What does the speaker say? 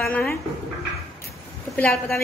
आना है। तो फिलहाल पता नहीं।